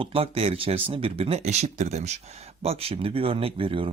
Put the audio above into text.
Mutlak değer içerisinde birbirine eşittir demiş. Bak şimdi bir örnek veriyorum.